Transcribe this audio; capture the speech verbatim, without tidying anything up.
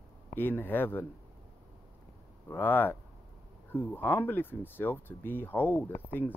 in heaven. Right. Who humbleth himself to behold the things